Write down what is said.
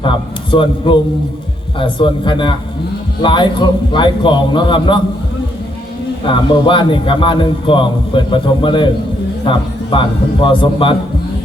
ครับส่วนกลุ่ม ส่วนคณะ หลายหลายกล่องเนาะครับเนาะ เมื่อวานนี่ก็มาหนึ่งกล่องเปิดปฐมฤกษ์ครับบ้านคุณพ่อสมบัติ